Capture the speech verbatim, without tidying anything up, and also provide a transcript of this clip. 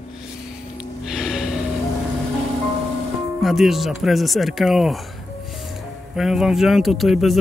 Nadjeżdża prezes R K O. Powiem wam, wziąłem to tutaj bez